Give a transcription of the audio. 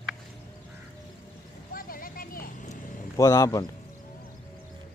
போதும், ஆஃப் பண்ணுறேன்.